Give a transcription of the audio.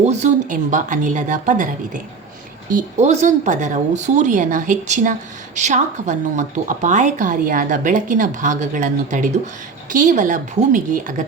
Ozone ಎಂಬ ಅನಿಲದ ಪದರವಿದೆ. ಈ ಓಝೋನ್ ಪದರವು ಸೂರ್ಯನ ಹೆಚ್ಚಿನ ಶಾಖವನ್ನು ಮತ್ತು ಅಪಾಯಕಾರಿಯಾದ ಬೆಳಕಿನ ಭಾಗಗಳನ್ನು ತಡೆದು ಕೇವಲ ಭೂಮಿಗೆ.